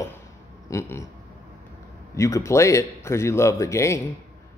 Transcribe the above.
Mm-mm. You could play it because you love the game.